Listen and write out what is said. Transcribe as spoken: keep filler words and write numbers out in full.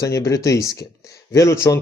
Brytyjskie. Wielu członków.